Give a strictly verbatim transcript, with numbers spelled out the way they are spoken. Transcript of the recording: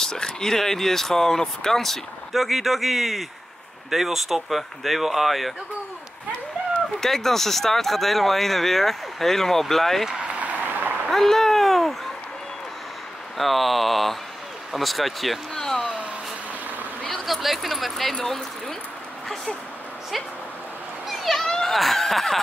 Iedereen die is gewoon op vakantie. Doggy, doggy. D wil stoppen, D wil aaien. Kijk dan, zijn staart gaat helemaal heen en weer. Helemaal blij. Hallo. Oh, wat een schatje. Oh. Weet je wat ik altijd leuk vind om met vreemde honden te doen? Ga zitten. Zit. Ja!